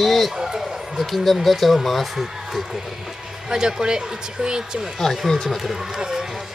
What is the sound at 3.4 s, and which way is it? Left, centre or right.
Speech, right.